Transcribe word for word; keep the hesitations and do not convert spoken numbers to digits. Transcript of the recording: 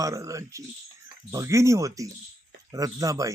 महाराजांची भगिनी होती रत्नाबाई.